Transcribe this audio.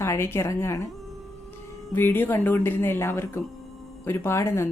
താഴേക്ക് ഇറങ്ങുകയാണ്. വീഡിയോ കണ്ടുകൊണ്ടിരുന്ന എല്ലാവർക്കും ഒരുപാട് നന്ദി.